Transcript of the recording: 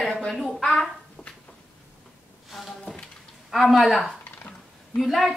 Bẹ̀rẹ̀ pẹ̀lú A. Àmàlà. You like.